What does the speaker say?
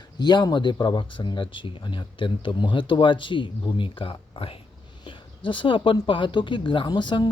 यामध्ये प्रभाग संघाची आणि अत्यंत महत्त्वाची भूमिका आहे. जसं आपण पाहतो की ग्रामसंघ.